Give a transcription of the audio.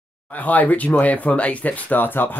Hi, Richard Moore here from 8 Step Startup.